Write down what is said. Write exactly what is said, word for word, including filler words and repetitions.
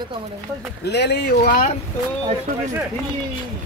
Lily, one, two, three.